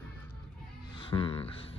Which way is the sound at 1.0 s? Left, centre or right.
Centre.